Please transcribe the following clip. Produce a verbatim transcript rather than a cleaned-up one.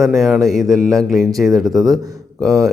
തന്നെയാണ് ഇതെല്ലാം ക്ലീൻ ചെയ്തെടുത്തത്.